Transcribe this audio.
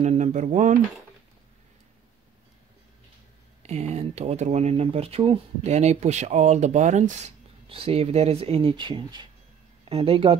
In number 1 and the other one in number 2. Then I push all the buttons to see if there is any change, and I got.